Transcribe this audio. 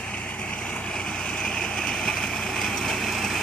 (no speech)